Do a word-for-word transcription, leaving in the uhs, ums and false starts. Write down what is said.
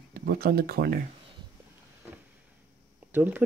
Work on the corner. Don't put